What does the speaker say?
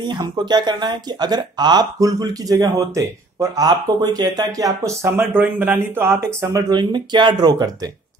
हमको क्या करना है कि अगर आप गुलगुल की जगह होते और आपको कोई कहता है कि आपको समर ड्राइंग बनानी, तो आप एक समर ड्राइंग में क्या ड्रॉ करते।